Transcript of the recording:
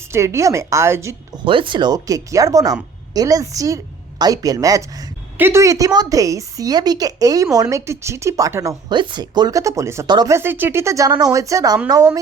স্টেডিয়ামে আয়োজিত হয়েছিল কেকেআর বনাম এলএসজির আইপিএল ম্যাচ। কিন্তু ইতিমধ্যেই সিএবিকে এই মর্মে একটি চিঠি পাঠানো হয়েছে কলকাতা পুলিশের তরফে। সেই চিঠিতে জানানো হয়েছে, রামনবমী।